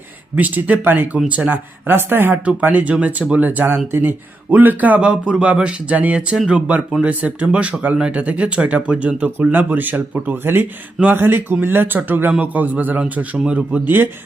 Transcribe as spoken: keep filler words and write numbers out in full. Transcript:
বৃষ্টিতে পানি কমছে না, রাস্তায় হাঁটু পানি জমেছে বলে জানান তিনি। উল্লেখ্য, আবহাওয়া পূর্বাভাস জানিয়েছেন, রোববার পনেরোই সেপ্টেম্বর সকাল নয়টা থেকে ছয়টা পর্যন্ত খুলনা, বরিশাল, পটুয়াখালী, নোয়াখালী, কুমিল্লা, চট্টগ্রাম ও কক্সবাজার অঞ্চলসমূহের উপর দিয়ে।